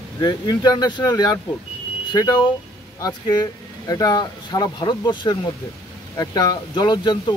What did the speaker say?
যে international airport, সেটাও আজকে এটা সারা ভারতবর্ষের মধ্যে একটা জলজ্যান্ত।